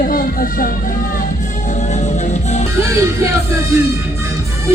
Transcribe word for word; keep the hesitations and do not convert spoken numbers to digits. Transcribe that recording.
Paşa. Gelin ki Atatürk.